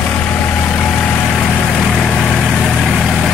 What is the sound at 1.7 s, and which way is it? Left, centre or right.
Vehicle, centre.